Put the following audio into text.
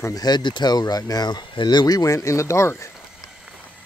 From head to toe right now. And then we went in the dark.